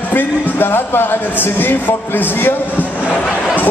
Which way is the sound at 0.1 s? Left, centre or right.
Left.